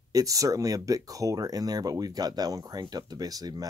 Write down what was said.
It's certainly a bit colder in there, but we've got that one cranked up to basically